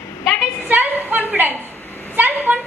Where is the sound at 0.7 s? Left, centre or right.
Right.